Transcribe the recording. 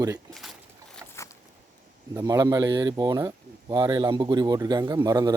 இந்த மலை மேலே ஏறி போகணும். பாறையில் அம்புக்குறி போட்டிருக்காங்க, மறந்துட.